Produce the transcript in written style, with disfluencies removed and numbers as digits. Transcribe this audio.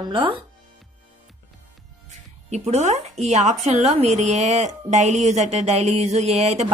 ఇప్పుడు ఈ ఆప్షన్లో మీరు ఏ డైలీ యూజ్ అంటే డైలీ యూజ్, ఏ అయితే.